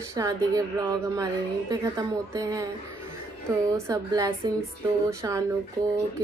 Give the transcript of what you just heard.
शादी के ब्लॉग हमारे यहीं पे ख़त्म होते हैं। तो सब ब्लेसिंग्स दो शानू को कि।